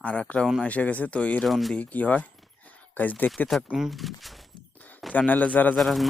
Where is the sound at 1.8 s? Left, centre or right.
Left.